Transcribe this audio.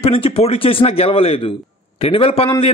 నుంచి పోటీ చేసినా గెలవలేదు. 2019.